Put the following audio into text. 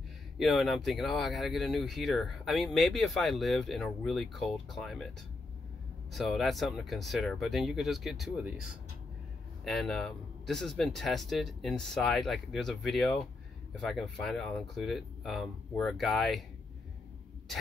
You know, and I'm thinking, oh, I gotta get a new heater. I mean, maybe if I lived in a really cold climate. So that's something to consider. But then you could just get two of these. And this has been tested inside. Like, there's a video, if I can find it, I'll include it, where a guy